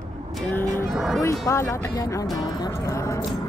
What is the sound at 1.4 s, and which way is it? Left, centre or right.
Speech, centre.